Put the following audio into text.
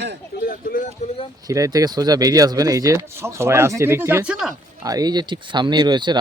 ক্ষীরাই থেকে সোজা বেরিয়ে আসবেন। এই যে সবাই আসছে এদিক থেকে, আর এই যে ঠিক সামনেই রয়েছে।